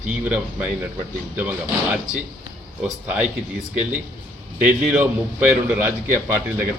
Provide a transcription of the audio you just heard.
తీవ్రమైనటువంటి ఉద్యమంగా మార్చి ఓ స్థాయికి తీసుకెళ్ళి ఢిల్లీలో 32 రాజకీయ పార్టీల దగ్గర.